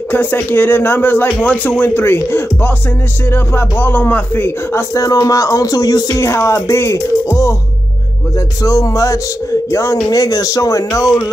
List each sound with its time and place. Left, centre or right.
0.1 s speech: left
4.9 s music: left
6.2 s music: left
8.6 s music: left
10.0 s music: left